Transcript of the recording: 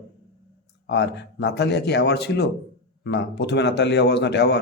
আর Natalia কি aware ছিল? না। প্রথমে Natalia was not aware.